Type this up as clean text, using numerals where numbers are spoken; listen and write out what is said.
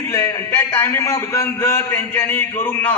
दितले आनी त्या टायमिंगा भितर जर तेंच्यांनी करूंक ना.